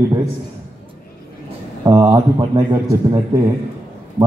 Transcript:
Best. RP Patnaik గారు చెప్పినట్టే.